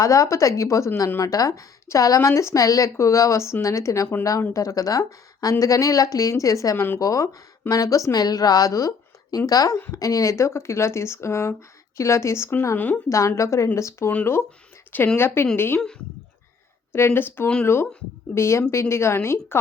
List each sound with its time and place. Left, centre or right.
0.0 s speech: left
13.1 s speech: left
14.9 s speech: left
16.9 s speech: left
18.3 s speech: left